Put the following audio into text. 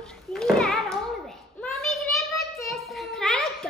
You need to add all of it. Mommy, can I put this in? Can I like